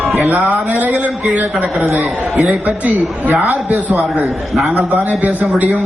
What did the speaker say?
எல்லா நிலையிலும் கீழே கிடக்கிறது. இதை பற்றி யார் பேசுவார்கள்? நாங்கள் தானே பேச முடியும்.